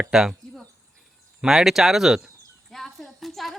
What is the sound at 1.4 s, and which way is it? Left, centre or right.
Speech, centre.